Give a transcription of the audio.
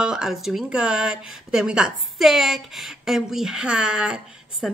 I was doing good, but then we got sick and we had some